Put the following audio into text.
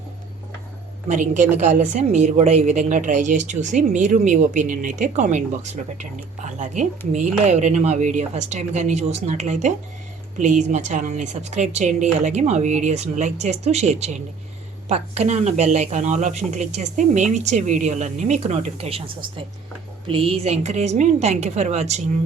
మరి ఇంకెందుకు ఆలస్యం, మీరు కూడా ఈ విధంగా ట్రై చేసి చూసి మీరు మీ ఒపీనియన్ అయితే కామెంట్ బాక్స్లో పెట్టండి. అలాగే మీలో ఎవరైనా మా video first time కానీ చూసినట్లయితే ప్లీజ్ మా ఛానల్ని సబ్స్క్రైబ్ చేయండి. అలాగే మా వీడియోస్ని లైక్ చేస్తూ షేర్ చేయండి. పక్కనే ఉన్న bell icon all option click చేస్తే మేము ఇచ్చే వీడియోలన్నీ మీకు నోటిఫికేషన్స్ వస్తాయి. Please encourage me and thank you for watching.